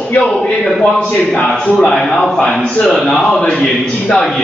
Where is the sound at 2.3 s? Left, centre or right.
Centre.